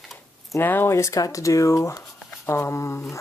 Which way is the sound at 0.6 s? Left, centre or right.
Left.